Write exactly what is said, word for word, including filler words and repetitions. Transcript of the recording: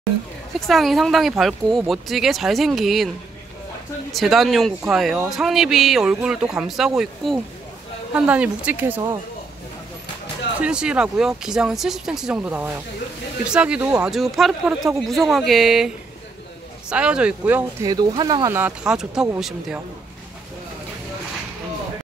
색상이 상당히 밝고 멋지게 잘생긴 제단용 국화예요. 상립이 얼굴을 또 감싸고 있고 한 단이 묵직해서 튼실하고요. 기장은 칠십 센티미터 정도 나와요. 잎사귀도 아주 파릇파릇하고 무성하게 쌓여져 있고요. 대도 하나하나 다 좋다고 보시면 돼요.